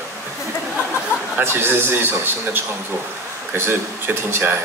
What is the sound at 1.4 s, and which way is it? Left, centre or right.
A man's voice, right.